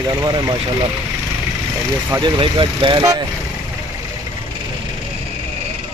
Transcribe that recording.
जानवर है माशाल्लाह। और ये साजिद भाई का बैल है।